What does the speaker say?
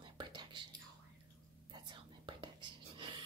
Protection. That's helmet protection.